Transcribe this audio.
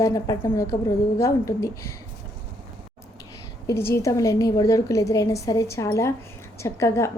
పట్టణం ఒక మృదువుగా ఉంటుంది. వీరి జీవితంలో ఎన్ని ఒడిదుడుకులు ఎదురైనా సరే చాలా చక్కగా.